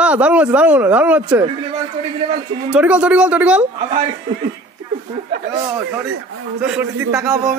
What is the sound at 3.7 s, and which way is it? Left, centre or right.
Speech, right.